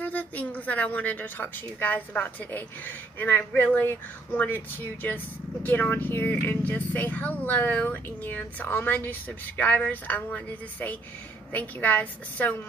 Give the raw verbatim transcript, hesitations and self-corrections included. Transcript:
Are the things that I wanted to talk to you guys about today, and I really wanted to just get on here and just say hello, and to all my new subscribers, I wanted to say thank you guys so